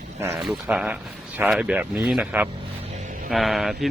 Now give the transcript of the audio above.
ลูกค้าใช้แบบนี้นะครับ ที่